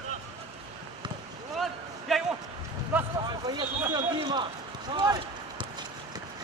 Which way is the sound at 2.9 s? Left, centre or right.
Centre.